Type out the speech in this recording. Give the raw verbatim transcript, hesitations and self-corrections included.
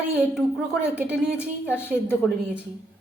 টুকরো করে কেটে নিয়েছি আর সেদ্ধ করে নিয়েছি।